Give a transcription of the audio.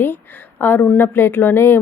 Are ఉన్న ప్లేట్లోనే.